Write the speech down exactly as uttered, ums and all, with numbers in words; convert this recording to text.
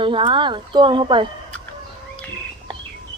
จ้าจ้วงเข้าไป